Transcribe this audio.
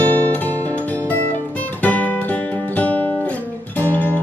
(no speech)